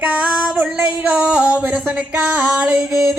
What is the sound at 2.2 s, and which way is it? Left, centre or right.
Female singing, right.